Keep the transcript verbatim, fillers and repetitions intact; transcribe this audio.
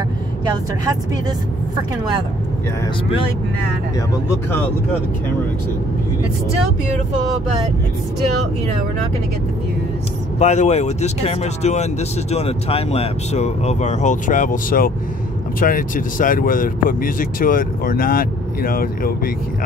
Yellowstone. It has to be this freaking weather. Yeah, it has to be. I'm really mad at it. Yeah, but look how look how the camera makes it beautiful. It's still beautiful, but beautiful. It's still, you know, we're not going to get the views. By the way, what this camera is doing, this is doing a time lapse so of our whole travel. So I'm trying to decide whether to put music to it or not. You know, it'll be.